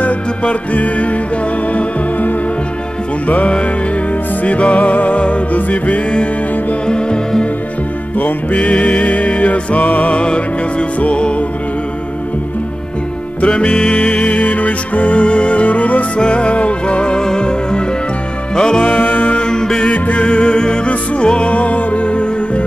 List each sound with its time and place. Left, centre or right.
0.0 s music: left
3.3 s music: left
6.9 s music: left
8.5 s music: left
13.4 s music: left
16.2 s music: left
18.9 s music: left
19.3 s mantra: left
20.2 s music: left